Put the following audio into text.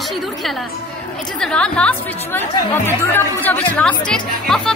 Sindur Khela. It is the last ritual of the Durga Puja which lasted of